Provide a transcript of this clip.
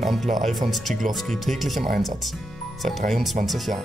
Ehrenamtler Alfons Schiglowski täglich im Einsatz. Seit 23 Jahren.